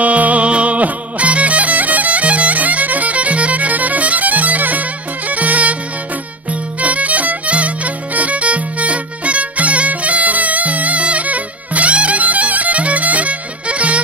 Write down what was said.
(no speech)